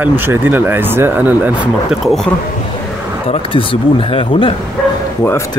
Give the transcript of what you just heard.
المشاهدين الأعزاء، أنا الآن في منطقة أخرى، تركت الزبون ها هنا، وقفت.